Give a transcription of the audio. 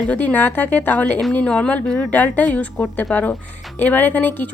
যদি না থাকে তাহলে এমনি নর্মাল বিউলির ডালটা ইউজ করতে পারো। এবার এখানে কিছু